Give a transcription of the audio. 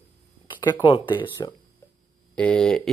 O que que acontece, ó?